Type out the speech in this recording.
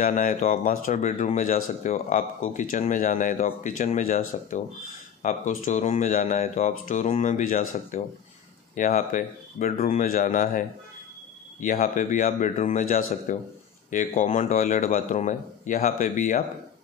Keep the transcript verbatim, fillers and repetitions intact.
जाना है तो आप मास्टर बेडरूम में जा सकते हो। आपको किचन में जाना है तो आप किचन में जा सकते हो। आपको स्टोर रूम में जाना है तो आप स्टोर रूम में भी जा सकते हो। यहाँ पे बेडरूम में जाना है, यहाँ पे भी आप बेडरूम में जा सकते हो। ये common toilet bathroom है, यहाँ पे भी आप।